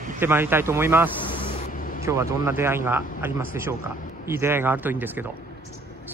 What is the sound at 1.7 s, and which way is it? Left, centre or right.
Vehicle, left.